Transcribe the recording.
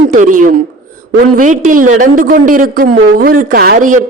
தெரியும். உன் வீட்டில் நடந்து கொண்டிருக்கும் ஒவ்வொரு காரிய.